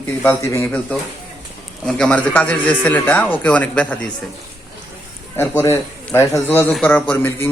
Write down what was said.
বালতি ভেঙে ফেলতো, এমনকি আমার যে কাজের যে ছেলেটা ওকে অনেক ব্যথা দিয়েছে। এরপরে ভাইয়ের সাথে যোগাযোগ করার পর মিল্কিং।